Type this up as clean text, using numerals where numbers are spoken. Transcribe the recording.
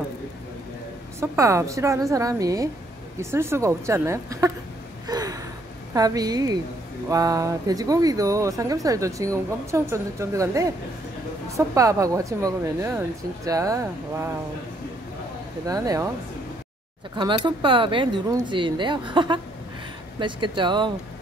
솥밥 싫어하는 사람이 있을 수가 없지 않나요? 밥이 와, 돼지고기도 삼겹살도 지금 엄청 쫀득쫀득한데 솥밥하고 같이 먹으면은 진짜 와우, 대단하네요. 자, 가마솥밥에 누룽지인데요. 맛있겠죠?